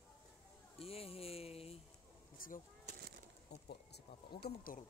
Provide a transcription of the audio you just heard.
Yehey! Let's go. Opo, si Papa. Huwag kang magturo.